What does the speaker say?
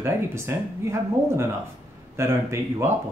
With 80%, you have more than enough. They don't beat you up or